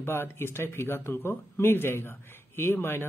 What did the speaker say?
बाद इस type figure तुमको मिल जाएगा। A minus।